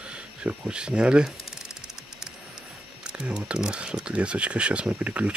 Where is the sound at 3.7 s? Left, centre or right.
Right.